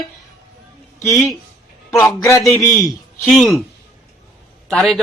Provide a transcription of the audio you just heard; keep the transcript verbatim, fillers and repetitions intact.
কি প্রজ্ঞা দেবী সিং তারে।